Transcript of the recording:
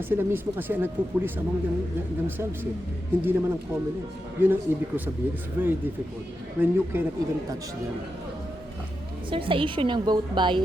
Sila mismo kasi ang nagpupulis among themselves eh. Hindi naman ang COMELEC. Yun ang ibig ko sabihin. It's very difficult when you cannot even touch them. Sir, sa issue ng vote buying,